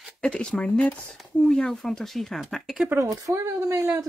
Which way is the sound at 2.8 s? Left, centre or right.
Right.